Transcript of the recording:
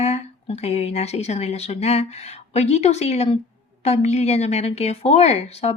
Kung kayo ay nasa isang relasyon na, or dito sa ilang pamilya na meron kayo four.